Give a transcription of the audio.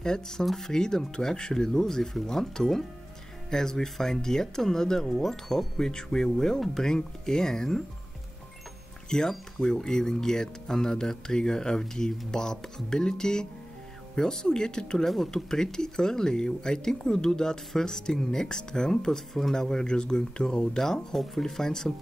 Add some freedom to actually lose if we want to, as we find yet another Warthog, which we will bring in. Yep, we'll even get another trigger of the Bob ability. We also get it to level 2 pretty early. I think we'll do that first thing next turn, but for now we're just going to roll down, hopefully find some